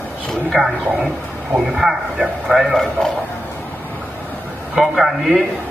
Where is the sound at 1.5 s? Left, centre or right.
Centre.